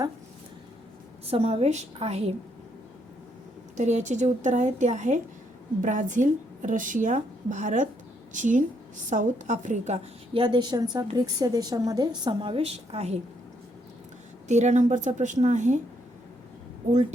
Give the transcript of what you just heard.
समावेश आहे? तर याचे जे उत्तर आहे ते आहे ब्राझील, रशिया, भारत, चीन, साऊथ आफ्रिका या देशांचा ब्रिक्स या देशामध्ये समावेश आहे. 13 नंबरचा प्रश्न आहे, उलटी.